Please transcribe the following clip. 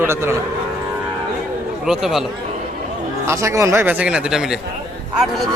ওটার তুলনায় গ্রোথ ভালো। আশা কেমন ভাই বেচা কিনা দুটা মিলে? 8 হলে।